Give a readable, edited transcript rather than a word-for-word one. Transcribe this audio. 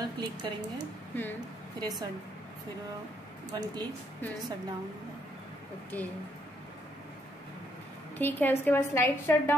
Click करेंगे, फिर one click, फिर shut down. Okay, ठीक है। उसके बाद slide shut down.